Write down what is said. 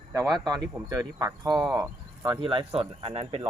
แต่ว่าตอนที่ผมเจอที่ปากท่อตอนที่ไลฟ์สดอันนั้นเป็น